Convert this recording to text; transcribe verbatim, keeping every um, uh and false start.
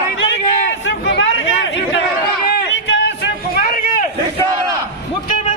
D K ಶಿವಕುಮಾರ್ಗೆ, D K ಶಿವಕುಮಾರ್ಗೆ. ಮುಖ್ಯಮಂತ್ರಿ.